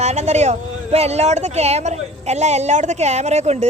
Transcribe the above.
കാരണം എന്തറിയോ, ഇപ്പൊ എല്ലായിടത്തും ക്യാമറ, എല്ലായിടത്തും ക്യാമറയൊക്കെ ഉണ്ട്.